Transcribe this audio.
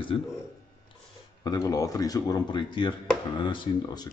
Doen. Want ek wil later hierso oor hom projekteer. Ek gaan nou sien as ek